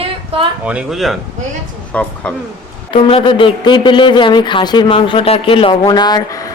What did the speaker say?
অনেক উজান সব খাবে। তোমরা তো দেখতেই পেলে যে আমি খাসির মাংসটাকে লবণ আর